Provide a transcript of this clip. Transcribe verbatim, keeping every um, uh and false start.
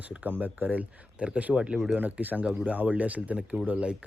Comeback करेल. तर कशी वाटली व्हिडिओ नक्की सांगा. व्हिडिओ आवडली असेल तर नक्की व्हिडिओ लाईक.